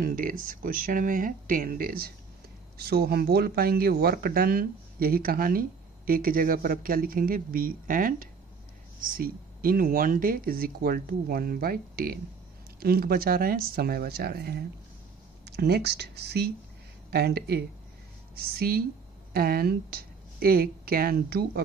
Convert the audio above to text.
Days, question में है 10 days. सो हम बोल पाएंगे वर्क डन, यही कहानी, ए के जगह पर अब क्या लिखेंगे, B and C in one day is equal to 1/10। Ink बचा रहे हैं, समय बचा रहे हैं। Next C and A, C and A can do.